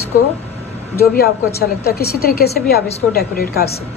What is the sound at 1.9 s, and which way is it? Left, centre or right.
A woman's voice, left.